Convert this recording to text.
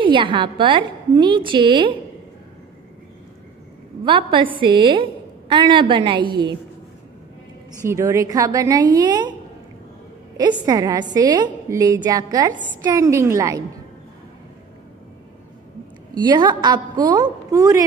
यहाँ पर नीचे वापस से अण बनाइए, शिरोरेखा बनाइए, इस तरह से ले जाकर स्टैंडिंग लाइन। यह आपको पूरे